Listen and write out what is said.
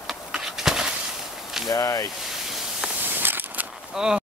Nice. Oh.